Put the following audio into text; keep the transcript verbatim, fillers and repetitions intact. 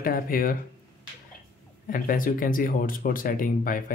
Tap here and as you can see hotspot setting, Wi-Fi.